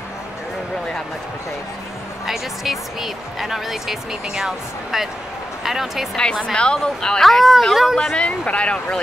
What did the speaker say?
I don't really have much of a taste. I just taste sweet. I don't really taste anything else, but I don't taste any lemon. I smell the lemon, but I don't really.